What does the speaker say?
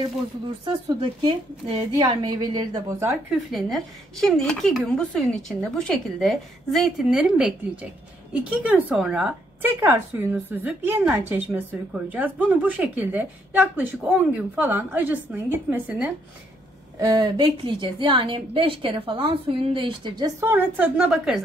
Bozulursa sudaki diğer meyveleri de bozar, küflenir. Şimdi 2 gün bu suyun içinde bu şekilde zeytinlerim bekleyecek. 2 gün sonra tekrar suyunu süzüp yeniden çeşme suyu koyacağız. Bunu bu şekilde yaklaşık 10 gün falan acısının gitmesini bekleyeceğiz. Yani 5 kere falan suyunu değiştireceğiz. Sonra tadına bakarız.